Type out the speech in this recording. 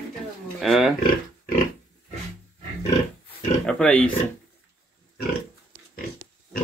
É. É pra isso.